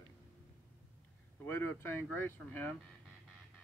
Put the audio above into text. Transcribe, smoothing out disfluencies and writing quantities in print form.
The way to obtain grace from Him.